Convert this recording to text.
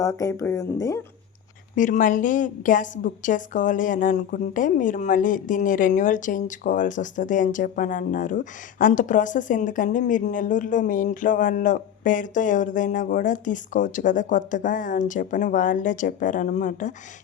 Lock అయిపోయి ఉంది. మీరు మళ్ళీ గ్యాస్ బుక్ చేసుకోవాలి అని అనుకుంటే మీరు మళ్ళీ దీన్ని రెన్యువల్ చేయించుకోవాల్సి వస్తుంది అని చెప్పని అన్నారు. అంత ప్రాసెస్ ఎందుకండి, మీరు నెల్లూరులో మీ ఇంట్లో వాళ్ళ పేరుతో ఎవరిదైనా కూడా తీసుకోవచ్చు కదా కొత్తగా అని చెప్పని వాళ్ళే చెప్పారనమాట.